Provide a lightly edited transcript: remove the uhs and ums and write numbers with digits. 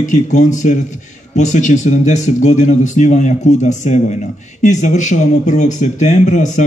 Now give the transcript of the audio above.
Veliki koncert posvećen 70 godina od osnivanja KUD-a Sevojna. I završavamo 1. septembra sa